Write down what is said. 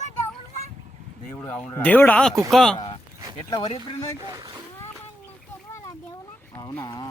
దేవుడు అవును. దేవుడా కుక్క? ఎట్లా వరి ఎప్పుడు? అవునా?